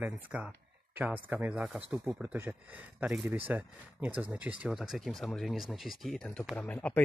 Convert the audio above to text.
Část, kam je zákaz vstupu, protože tady, kdyby se něco znečistilo, tak se tím samozřejmě znečistí i tento pramen. A